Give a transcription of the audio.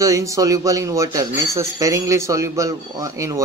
Insoluble in water means sparingly soluble in water.